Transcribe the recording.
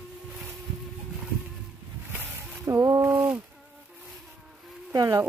Ô, cho là.